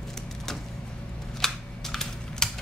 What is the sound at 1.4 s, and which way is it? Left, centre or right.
Typing, centre.